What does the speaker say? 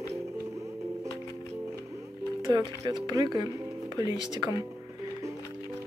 Так, ребят, прыгаем по листикам.